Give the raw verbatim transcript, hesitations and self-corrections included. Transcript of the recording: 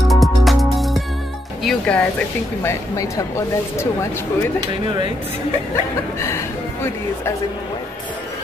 You guys, I think we might might have ordered too much food. I know, right? Food is as in what?